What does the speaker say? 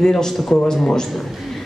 Верил, что такое возможно.